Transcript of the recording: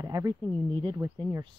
Everything you needed within your